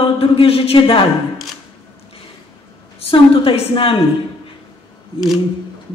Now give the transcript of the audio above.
Drugie życie dali. Są tutaj z nami.